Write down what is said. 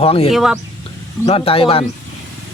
ของอีก ที่ว่า นอนตายบ้าน